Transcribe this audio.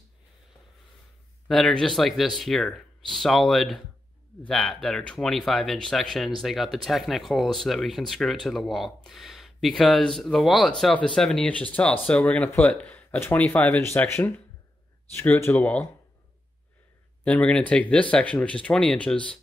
That are just like this here, solid that are 25-inch sections. They got the Teknek holes so that we can screw it to the wall, because the wall itself is 70 inches tall. So we're gonna put a 25-inch section, screw it to the wall. Then we're gonna take this section, which is 20 inches,